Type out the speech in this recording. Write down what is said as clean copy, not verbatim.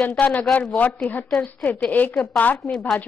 जनता नगर ward 73 स्थित एक park में भाजपा।